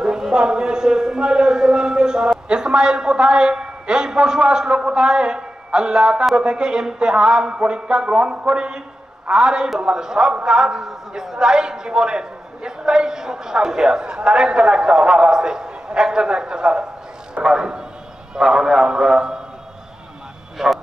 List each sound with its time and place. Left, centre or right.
0.0 s a man's voice: centre
20.5 s speech: centre